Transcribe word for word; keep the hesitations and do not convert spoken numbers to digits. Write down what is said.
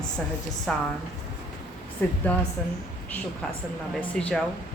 સહજ શાંત સિદ્ધાસન, સુખાસનમાં બેસી જાઓ.